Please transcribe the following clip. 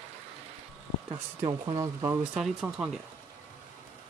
Car c'était en provenance de Paris-Austerlitz en train gare.